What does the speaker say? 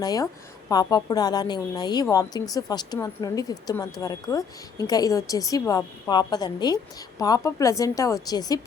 ఉన్నాయో పాప అప్పుడు అలానే ఉన్నాయి. Vomitings first month నుండి ఫిఫ్త్ మంత్ వరకు. ఇంకా ఇది వచ్చేసి పాపదండి. పాప ప్లజెంటా వచ్చేసి.